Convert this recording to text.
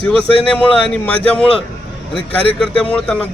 शिवसेनेमुळं आणि माझ्यामुळं आणि कार्यकर्त्यामुळं त्यांना.